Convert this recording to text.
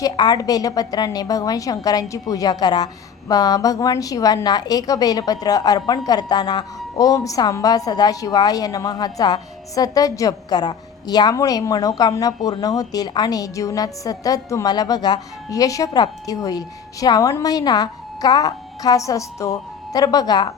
8 बेलपत्रांनी भगवान शंकरांची पूजा करा. भगवान शिवांना एक बेलपत्र अर्पण करताना ओम सांबा सदाशिवाय नमःचा सतत जप करा. यामुळे मनोकामना पूर्ण होतील आणि जीवनात सतत तुम्हाला बघा यशप्राप्ती होईल. श्रावण महिना का खास असतो तर बघा.